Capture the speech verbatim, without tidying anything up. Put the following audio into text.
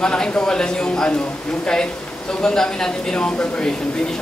Malaking kawalan yung ano, yung kahit sobrang dami natin ginawang preparation, kung hindi siya.